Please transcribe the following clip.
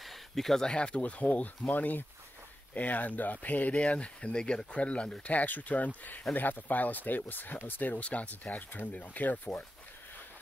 Because I have to withhold money and pay it in, and they get a credit on their tax return, and they have to file a state of Wisconsin tax return. They don't care for it.